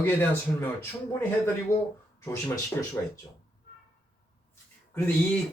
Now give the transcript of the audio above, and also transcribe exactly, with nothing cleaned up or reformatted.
여기에 대한 설명을 충분히 해드리고 조심을 시킬 수가 있죠. 그런데 이